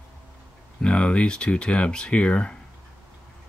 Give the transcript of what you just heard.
Now these two tabs here.